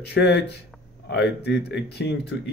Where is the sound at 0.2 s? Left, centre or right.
Left.